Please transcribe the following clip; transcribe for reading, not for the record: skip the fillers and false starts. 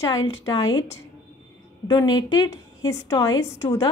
Child died, donated his toys to the